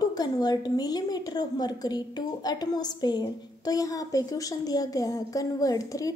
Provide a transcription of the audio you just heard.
To convert millimetre of mercury to atmosphere. तो यहाँ पे क्वेश्चन दिया गया है, कन्वर्ट 3।